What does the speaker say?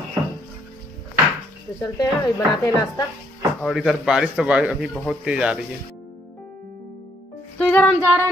तो चलते हैं, अभी बनाते हैं नाश्ता। और इधर बारिश तो अभी बहुत तेज आ रही है। तो इधर हम जा रहे हैं।